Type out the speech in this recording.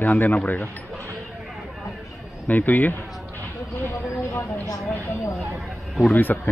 ध्यान देना पड़ेगा, नहीं तो ये टूट भी सकते हैं।